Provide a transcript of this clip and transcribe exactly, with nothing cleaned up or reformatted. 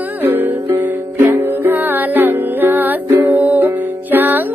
Phiang ha lăng du.